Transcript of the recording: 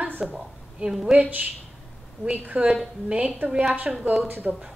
Principle in which we could make the reaction go to the